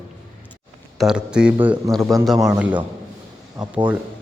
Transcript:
തർത്തീബ് നിർബന്ധമാണല്ലോ. അപ്പോൾ.